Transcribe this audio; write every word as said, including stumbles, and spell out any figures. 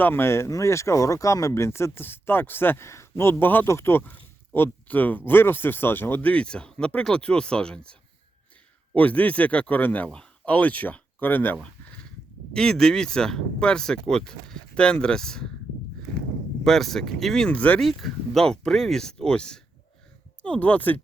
Ну, я ж кажу, роками, блін, це так все. Ну, от багато хто от е, виростив саджанець. От дивіться, наприклад, цього саджанця. Ось дивіться, яка коренева. Алича, коренева. І дивіться, персик, от тендрес, персик. І він за рік дав приріст ось, ну, двадцять.